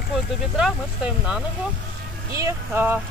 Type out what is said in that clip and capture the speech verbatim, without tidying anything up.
До бедра мы встаем на ногу и а,